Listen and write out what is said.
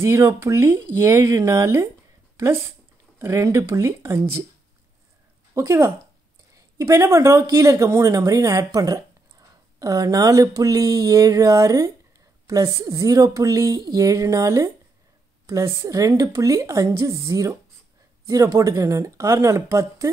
0.74 plus 2.5. ஓகேவா? இப்போ என்ன பண்ணுறோம்? கீழே இருக்க மூணு நம்பரையும் நான் ஆட் பண்ணுறேன். 4.76 ப்ளஸ் 0.74 ப்ளஸ் 2.50. 0 போட்டுக்கிறேன் நான். 6 4 10.